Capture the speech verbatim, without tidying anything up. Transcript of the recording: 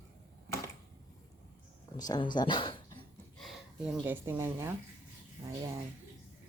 Kung saan saan. Ayan guys, tingnan nyo. Ayan.